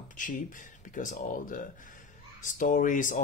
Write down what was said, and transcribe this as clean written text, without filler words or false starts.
cheap because all the stories,